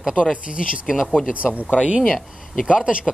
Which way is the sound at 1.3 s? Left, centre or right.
Right.